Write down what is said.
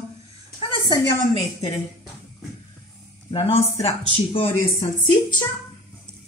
Adesso andiamo a mettere la nostra cicoria e salsiccia.